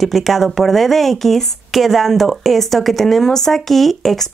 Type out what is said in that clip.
Multiplicado por d de x, quedando esto que tenemos aquí,